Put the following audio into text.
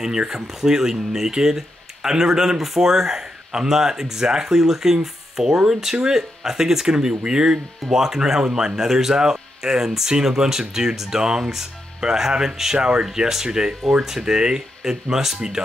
And you're completely naked. I've never done it before. I'm not exactly looking forward to it. I think it's gonna be weird walking around with my nethers out and seeing a bunch of dudes' dongs, but I haven't showered yesterday or today. It must be done.